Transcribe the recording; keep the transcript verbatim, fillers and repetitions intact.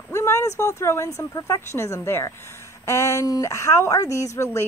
We might as well throw in some perfectionism there. And how are these related?